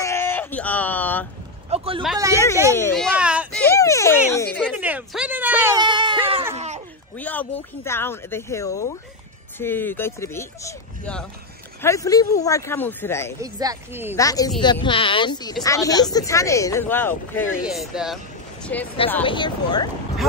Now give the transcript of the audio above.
We are. Period. Twinning them. We are walking down the hill to go to the beach. Yeah. Hopefully we'll ride camels today. Exactly. That is the plan. And here's the tanning as well, because that's what we're here for.